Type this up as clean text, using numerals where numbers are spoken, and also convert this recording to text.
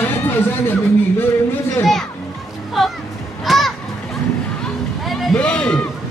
Hết thời gian để mình nghỉ ngơi uống nước rồi. 10.